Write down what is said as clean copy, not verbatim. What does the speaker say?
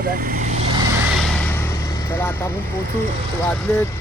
चला, आता आपण पोचू. वाजले.